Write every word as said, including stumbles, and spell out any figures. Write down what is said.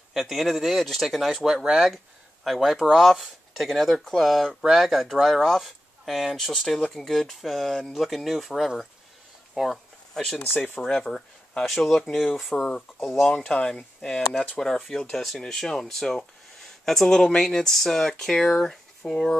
At the end of the day, I just take a nice wet rag, I wipe her off, take another uh, rag, I dry her off, and she'll stay looking good uh, and looking new forever. Or I shouldn't say forever. Uh, she'll look new for a long time, and that's what our field testing has shown. So that's a little maintenance uh, care for.